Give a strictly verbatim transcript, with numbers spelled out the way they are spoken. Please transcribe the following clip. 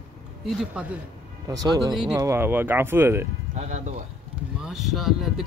Ii dhib qaadada. Taasoo Qaadada ii dhib. waa waa waa gacan fudeede. Kaa qaado waa. Maasha Allah.